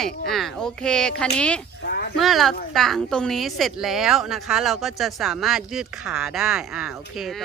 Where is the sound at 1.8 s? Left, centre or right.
Left.